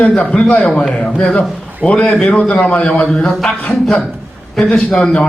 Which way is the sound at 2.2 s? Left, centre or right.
Left.